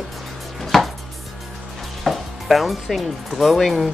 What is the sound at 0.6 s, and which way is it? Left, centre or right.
Chopping, centre.